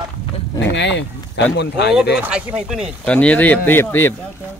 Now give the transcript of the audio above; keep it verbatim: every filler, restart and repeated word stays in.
ยังไงสามมนถ่ายอยู่ด้วย ถ่ายคลิปให้ตัวนี้ ตอนนี้รีบรีบรีบ